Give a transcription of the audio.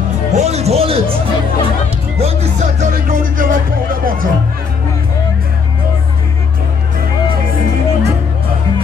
Hold it, hold it. When the center of the ground, you have a powder bottle.